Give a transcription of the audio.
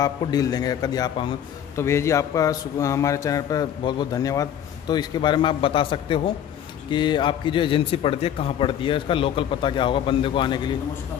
आपको डील देंगे कभी आप आओगे। तो भैया जी आपका हमारे चैनल पर बहुत बहुत धन्यवाद। तो इसके बारे में आप बता सकते हो कि आपकी जो एजेंसी पड़ती है कहाँ पड़ती है, इसका लोकल पता क्या होगा बंदे को आने के लिए? नमस्कार।